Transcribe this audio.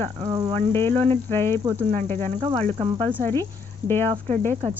One డేలోనే dry అయిపోతుందంటే కనుక వాళ్ళు compulsory day after day.